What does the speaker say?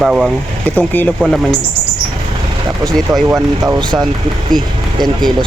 Bawang. 7 kilo po naman yun. Tapos dito ay 1,050, 10 kilos.